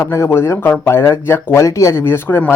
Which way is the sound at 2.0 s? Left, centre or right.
Left.